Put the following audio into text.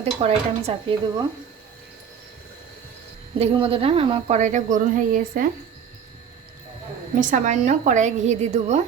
কড়াইটা আমি চাপিয়ে দেবো। দেখুন বন্ধুরা, আমার কড়াইটা গরম হয়ে গিয়েছে। আমি সামান্য কড়াইয়ে ঘি দিয়ে দেবো।